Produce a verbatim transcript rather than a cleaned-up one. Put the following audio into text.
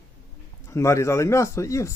Нарізали м'ясо і.